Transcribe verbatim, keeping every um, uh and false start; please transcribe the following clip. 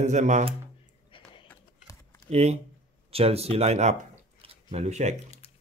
Benzema i Chelsea line up. Melusiek.